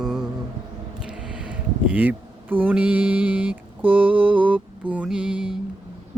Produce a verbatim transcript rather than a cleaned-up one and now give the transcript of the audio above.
이쁜이 꽃분이.